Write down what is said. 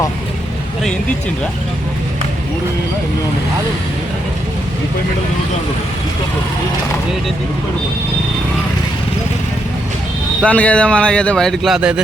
అరే ఎంత ఇచ్చిండ్రా? 3800. 30 మీటర్లు తిరుగుతూ ఉంటుంది. రేట్ ఎంత? 30 రూపాయలు. దానికైతే మనకైతే వైట్ క్లాత్ అయితే.